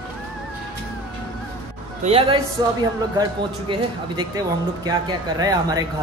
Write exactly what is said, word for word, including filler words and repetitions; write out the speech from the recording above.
तो या गाइस, सो अभी हम लोग घर पहुंच चुके हैं। अभी देखते हैं वो हम लोग क्या क्या कर रहे हैं हमारे घर।